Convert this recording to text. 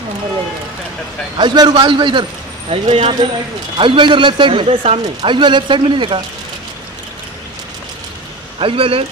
आयुष भाई रुको, आयुष भाई इधर, आयुष भाई यहाँ पे, आयुष भाई इधर लेफ्ट साइड में, सामने, आयुष भाई लेफ्ट साइड में नहीं देखा, आयुष भाई लेफ्ट।